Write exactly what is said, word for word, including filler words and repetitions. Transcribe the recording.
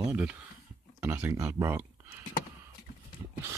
Loaded, and I think that's broke.